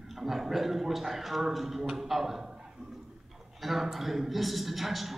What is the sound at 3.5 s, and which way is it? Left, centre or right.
A man's voice, centre.